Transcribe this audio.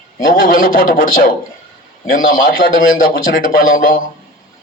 నువ్వు వెన్నుపోటు పొడిచావు. నిన్న మాట్లాడడం ఏందా బుచ్చిరెడ్డిపాళెంలో?